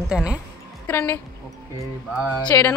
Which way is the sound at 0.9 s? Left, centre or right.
Left.